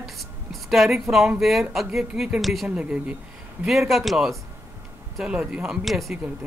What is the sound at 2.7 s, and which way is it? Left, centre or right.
Speech, centre.